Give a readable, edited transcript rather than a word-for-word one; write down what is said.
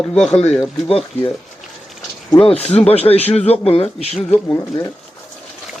Bir bak hele ya, bir bak ya. Ulan sizin başka işiniz yok mu lan? İşiniz yok mu lan? Ne?